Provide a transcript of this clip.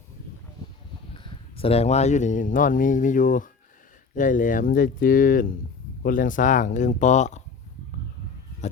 แสดงว่าอยู่นี่นอนมีอยู่ ยายแหลมยายจืนคนเลี้ยงสร้างเอื้องเปาะ